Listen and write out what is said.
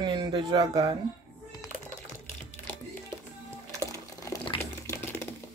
In the dragon.